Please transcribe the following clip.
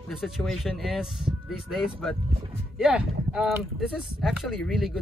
The situation is these days, but yeah, this is actually really good.